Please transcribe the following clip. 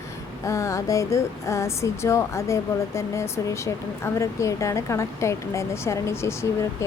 അതായത് സിജോ, അതേപോലെ തന്നെ സുരേഷ് ചേട്ടൻ, അവരൊക്കെ ആയിട്ടാണ് കണക്റ്റ് ആയിട്ടുണ്ടായിരുന്നത്. ശരണി ചേച്ചി ഇവരൊക്കെ.